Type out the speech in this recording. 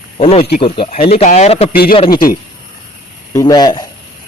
ഒന്ന് ഒരുക്കി കൊടുക്കുക. അല്ലെങ്കിൽ കയറൊക്കെ പിരി അടഞ്ഞിട്ട് പിന്നെ.